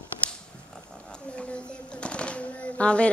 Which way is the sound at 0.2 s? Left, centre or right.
Left.